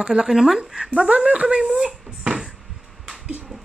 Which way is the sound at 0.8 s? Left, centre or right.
Right.